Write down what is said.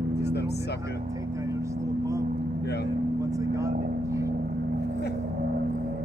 Just them suck it. Take that, just a little bump. Yeah. And once they got it,